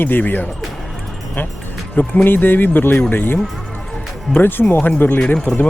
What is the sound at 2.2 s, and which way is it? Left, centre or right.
Speech, left.